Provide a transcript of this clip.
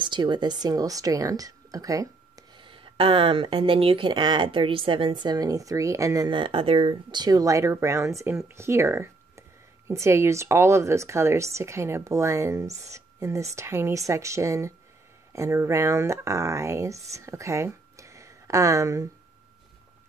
Two with a single strand, okay? And then you can add 3773 and then the other two lighter browns in here. You can see I used all of those colors to kind of blend in this tiny section and around the eyes, okay?